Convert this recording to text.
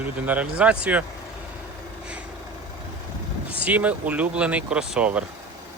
Люди на реалізацію. Всіми улюблений кросовер.